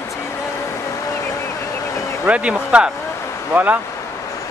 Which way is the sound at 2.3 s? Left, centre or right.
Centre.